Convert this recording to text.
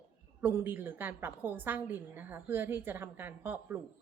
ปรุงดินหรือการปรับโครงสร้างดินนะคะ เพื่อที่จะทำการเพาะปลูก